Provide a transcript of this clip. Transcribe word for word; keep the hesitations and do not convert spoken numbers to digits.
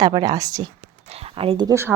তারপরে আসছি। আর এদিকে সব।